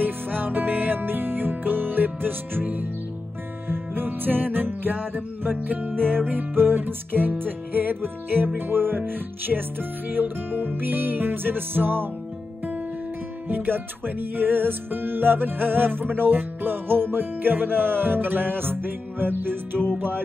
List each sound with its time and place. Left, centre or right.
0.0 s music: right
13.5 s music: right